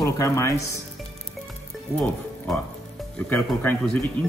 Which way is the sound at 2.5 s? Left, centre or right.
Centre.